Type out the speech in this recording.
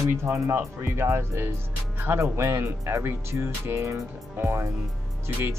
Be talking about for you guys is how to win every twos game on 2K.